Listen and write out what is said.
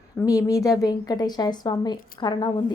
మీ మీద వెంకటేశ్వర స్వామి కరుణ ఉంది.